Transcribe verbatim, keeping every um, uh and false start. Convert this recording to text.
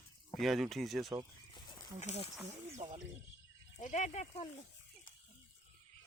পেঁয়াজ উঠিয়েছে সব। এটা এটা ফল।